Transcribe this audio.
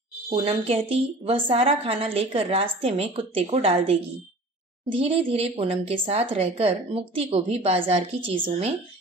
पूनम कहती वह सारा खाना लेकर रास्ते में कुत्ते को डाल देगी। धीरे धीरे पूनम के साथ रहकर मुक्ति को भी बाजार की चीजों में